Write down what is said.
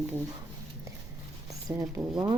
Був. Це була.